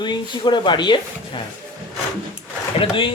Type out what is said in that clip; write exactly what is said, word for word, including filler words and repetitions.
দুই ইঞ্চি করে বাড়িয়ে, হ্যাঁ, এটা দুই।